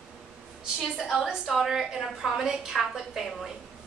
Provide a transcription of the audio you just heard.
She is the eldest daughter in a prominent Catholic family.